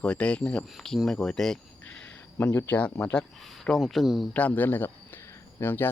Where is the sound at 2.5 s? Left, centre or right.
Left.